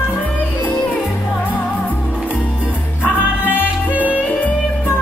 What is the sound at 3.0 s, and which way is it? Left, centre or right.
Music, left.